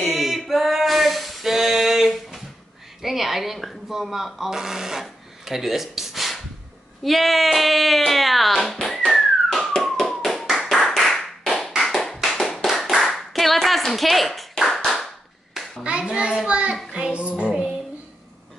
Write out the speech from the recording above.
Happy birthday. Dang it, I didn't blow them out all in one breath. Can I do this? Psst. Yeah! Okay, let's have some cake. I just want ice cream.